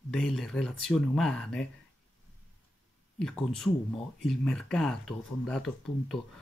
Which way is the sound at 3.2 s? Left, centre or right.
Centre.